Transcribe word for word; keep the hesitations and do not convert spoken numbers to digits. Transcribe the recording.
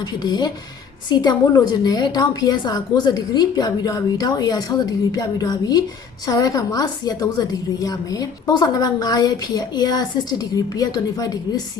ဖြစ်တယ်။ C တန်ဖိုးလိုချင်တယ်ထောင့် P S R ကိုးဆယ် degree ပြပြီးတော့ပြီထောင့် A ကခြောက်ဆယ် degree ပြပြီးတော့ပြီရှာတဲ့အခါမှာ C ကသုံးဆယ် degree ရမယ်။ပုံစံနံပါတ်ငါးရဲ့ဖြေ A ကခြောက်ဆယ် degree B ကနှစ်ဆယ့်ငါး degree C။